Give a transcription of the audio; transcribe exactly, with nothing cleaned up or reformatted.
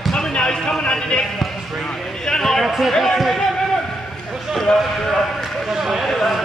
Coming now, he's coming on you, Nick. He's on hard. That's it, that's it.